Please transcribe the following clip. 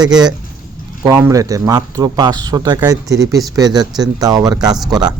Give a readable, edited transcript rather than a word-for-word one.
থেকে কম রেটে মাত্র 500 টাকায় থ্রি পিস পেয়ে যাচ্ছেন, তাও আবার কাজ করা।